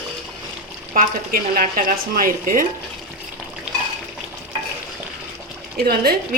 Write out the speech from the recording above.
பார்க்கறதுக்கே நல்லா அட்டகாசமாக இருக்குது. இது வந்து